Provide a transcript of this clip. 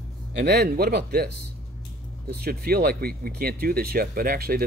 And then what about this? This should feel like we can't do this yet, but actually